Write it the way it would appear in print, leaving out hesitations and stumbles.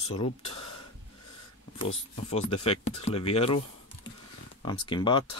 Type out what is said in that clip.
S-a rupt, a fost defect levierul, am schimbat.